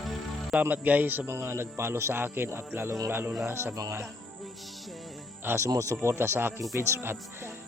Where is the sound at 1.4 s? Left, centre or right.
Right.